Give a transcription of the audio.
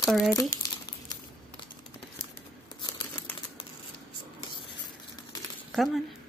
Already? Come on.